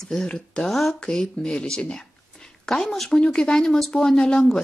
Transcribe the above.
Tvirta kaip milžinė. Kaimo žmonių gyvenimas buvo nelengvas.